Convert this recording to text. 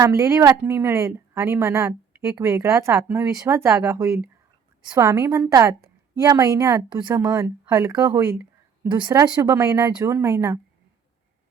थांबलेली बातमी मिळेल आणि मनात एक वेगळाच आत्मविश्वास जागा होईल. स्वामी म्हणतात, या महिन्यात तुझं मन हलकं होईल. दुसरा शुभ महिना जून महिना.